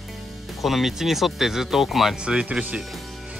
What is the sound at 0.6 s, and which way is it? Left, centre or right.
Speech, centre.